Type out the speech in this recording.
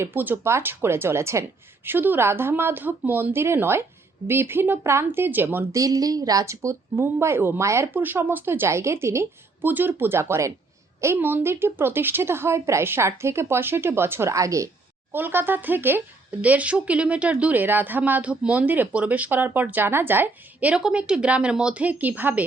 পুজো পাঠ করে চলেছেন। শুধু রাধা মাধব মন্দিরে নয়, বিভিন্ন প্রান্তে যেমন দিল্লি, রাজপুত, মুম্বাই ও মায়াপুর সমস্ত জায়গায় তিনি পুজোর পূজা করেন। এই মন্দিরটি প্রতিষ্ঠিত হয় প্রায় 60 থেকে 65 বছর আগে। কলকাতা থেকে 150 কিলোমিটার দূরে রাধা মাধব মন্দিরে প্রবেশ করার পর জানা যায় এরকম একটি গ্রামের মধ্যে কিভাবে।